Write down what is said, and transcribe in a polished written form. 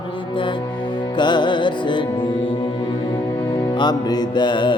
கர்ஷணி அமிர்த.